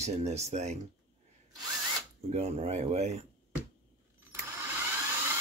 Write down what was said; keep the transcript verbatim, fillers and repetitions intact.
In this thing. We're going the right way.